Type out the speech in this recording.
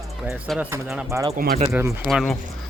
સરસ મજાના બાળકો માટે રમવાનું.